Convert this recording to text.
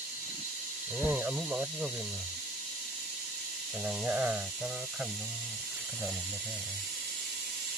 Amu ma ti ko ke ma. Kanang ya a, ta khan no ka da no ma.